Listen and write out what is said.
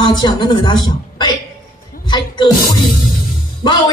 将，咱两个打笑。欸，还过鬼，无。